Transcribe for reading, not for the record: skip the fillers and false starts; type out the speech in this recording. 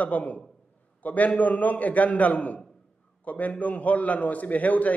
Mum. Ko ɓen ɗon non e gandal mum. Ko ɓen ɗon hollanoo si ɓe hewtay.